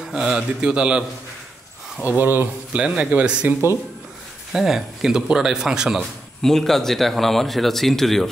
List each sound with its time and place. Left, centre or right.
0.0 s speech: centre
2.0 s speech: right
2.7 s speech: centre
4.5 s speech: centre
6.4 s speech: centre